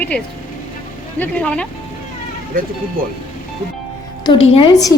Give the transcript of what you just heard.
Test. তুমি খাবে না? এটা হচ্ছে ফুটবল। তো ডিনারে ছিল।